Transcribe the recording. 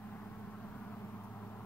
(no speech)